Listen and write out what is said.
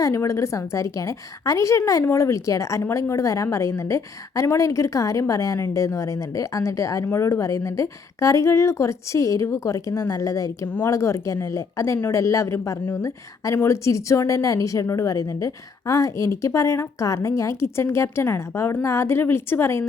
അനുമോളും കൂടെ സംസാരിക്കുകയാണ്. അനീഷേട്ടൻ അനുമോളെ വിളിക്കുകയാണ്. അനുമോളെ ഇങ്ങോട്ട് വരാൻ പറയുന്നുണ്ട്. അനുമോളെ എനിക്കൊരു കാര്യം പറയാനുണ്ട് എന്ന് പറയുന്നുണ്ട്. എന്നിട്ട് അനുമോളോട് പറയുന്നുണ്ട്, കറികളിൽ കുറച്ച് എരിവ് കുറയ്ക്കുന്നത് നല്ലതായിരിക്കും, മുളക് കുറയ്ക്കാനല്ലേ, അതെന്നോട് എല്ലാവരും പറഞ്ഞു എന്ന് അനുമോൾ ചിരിച്ചുകൊണ്ട് തന്നെ അനീഷേട്ടനോട് പറയുന്നുണ്ട്. ആ എനിക്ക് പറയണം, കാരണം ഞാൻ കിച്ചൺ ക്യാപ്റ്റനാണ്. അപ്പോൾ അവിടുന്ന് ആദിൽ വിളിച്ച് പറയുന്നു.